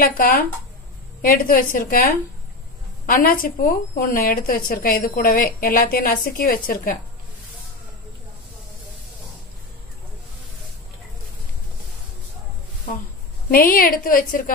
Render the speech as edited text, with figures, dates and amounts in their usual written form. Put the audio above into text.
ஏலக்காய் எடுத்து வச்சிருக்கேன். அன்னாச்சி பூ ஒன்று எடுத்து வச்சிருக்கேன். இது கூடவே எல்லாத்தையும் நசுக்கி வச்சிருக்கேன். நெய் எடுத்து வச்சிருக்கேன்.